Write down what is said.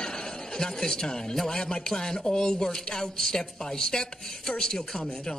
Not this time. No, I have my plan all worked out step by step. First, he'll comment on.